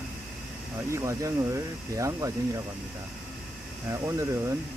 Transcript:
이 과정을 배양 과정이라고 합니다. 오늘은